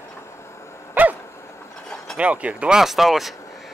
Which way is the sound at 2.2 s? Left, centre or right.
Right.